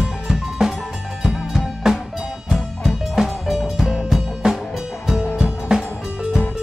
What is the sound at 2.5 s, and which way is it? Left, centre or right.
Music, centre.